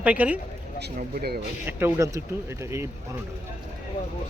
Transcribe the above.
পাইকারি? 190 টাকা ভাই। একটা উড়ান তো একটু, এটা এই বড়টা।